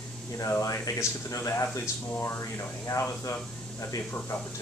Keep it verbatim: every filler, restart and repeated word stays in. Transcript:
You know, I, I guess get to know the athletes more, you know, hang out with them. That'd be a perfect opportunity.